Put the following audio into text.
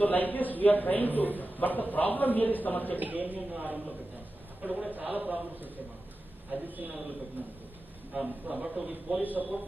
So like this we are trying to, but the problem here is తమరు చెప్పి జేఎన్ఎన్యూఆర్ఎంలో పెట్టాం sir. అక్కడ కూడా చాలా ప్రాబ్లమ్స్ వచ్చాయి మాకు అజిత్ సింగ్ నగర్లో పెట్టినందుకు. But with police support.